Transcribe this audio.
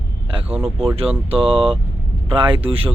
এখনো পর্যন্ত প্রায় 200।